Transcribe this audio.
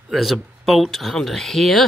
There's a bolt under here.